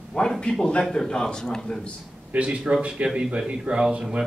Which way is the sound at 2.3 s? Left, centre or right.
Right.